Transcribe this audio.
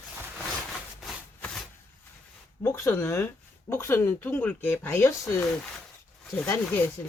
목선은 둥글게 바이어스 재단이 되어 있습니다.